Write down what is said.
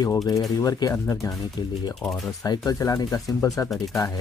हो गए रिवर के अंदर जाने के लिए। और साइकिल चलाने का सिंपल सा तरीका है।